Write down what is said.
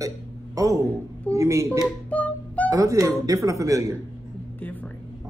Oh, you mean I thought you said different or familiar? Different.